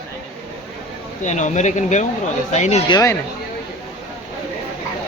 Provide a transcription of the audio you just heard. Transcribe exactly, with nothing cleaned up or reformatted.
તો એનો અમેરિકન ભેળ શું કરવાનું? ચાઇનીઝ કહેવાય ને.